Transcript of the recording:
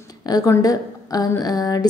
കൊണ്ട്.